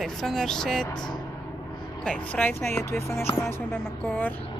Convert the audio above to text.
Sy vingers sit. OK, vryf nou jou twee vingers sommer so bymekaar.